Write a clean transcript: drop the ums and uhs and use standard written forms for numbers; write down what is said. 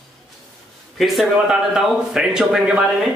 फिर से मैं बता देता हूं फ्रेंच ओपन के बारे में।